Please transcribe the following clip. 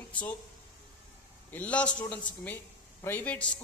So எல்லா ஸ்டூடெண்ட்ஸுக்குமே private.